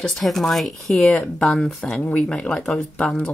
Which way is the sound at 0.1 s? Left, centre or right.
Centre.